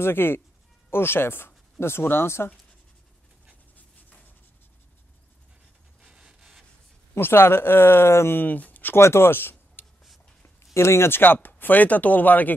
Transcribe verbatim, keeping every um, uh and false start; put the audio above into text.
Aqui o chefe da segurança. Mostrar hum, os coletores e linha de escape feita. Estou a levar aqui.